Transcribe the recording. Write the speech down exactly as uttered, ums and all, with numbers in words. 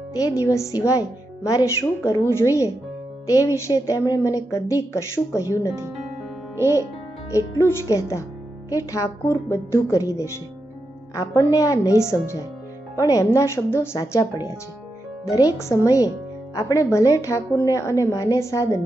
તે દિવસ સિવાય મારે શું કરવું જોઈએ તે વિશે તેમણે મને કદી કશું કહ્યું નથી. એ એટલું જ કહેતા કે ઠાકુર બધું કરી દેશે. આપણને આ નહીં સમજાય, પણ એમના શબ્દો સાચા પડ્યા છે. દરેક સમયે આપણે ભલે ઠાકુરને અને માને સાદ.